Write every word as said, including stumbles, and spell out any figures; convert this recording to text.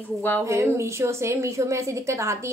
हुआ हो। मीशो से। मीशो में ऐसी दिक्कत आती।